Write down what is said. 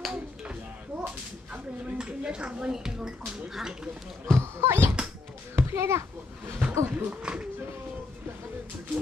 어? 아빠 이건 들려서 한번 해볼 건가? 야! 그래라.